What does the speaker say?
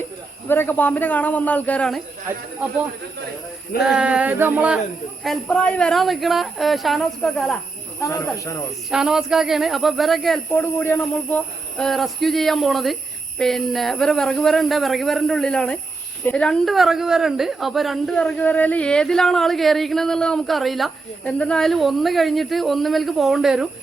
ഇവരൊക്കെ പാമ്പിനെ കാണാൻ വന്ന ആൾക്കാരാണ്. അപ്പോൾ ഇത് നമ്മളെ ഹെൽപ്പറായി വരാൻ നിൽക്കണ ഷാനവാസ് കാക്ക അല്ല, ഷാനവാസ് കാക്കയാണ്. അപ്പോൾ ഇവരൊക്കെ ഹെൽപ്പോട് കൂടിയാണ് നമ്മളിപ്പോൾ റെസ്ക്യൂ ചെയ്യാൻ പോണത്. പിന്നെ ഇവരെ വിറക് വരണ്ട്, വിറക് വരന്റെ ഉള്ളിലാണ്. രണ്ട് വിറക് വരണ്ട്. അപ്പോൾ രണ്ട് വിറക് വരയിൽ ഏതിലാണ് ആൾ കയറിയിരിക്കണെന്നുള്ളത് നമുക്കറിയില്ല. എന്തിനായാലും ഒന്ന് കഴിഞ്ഞിട്ട് ഒന്നുമേൽക്ക് പോകേണ്ടി വരും.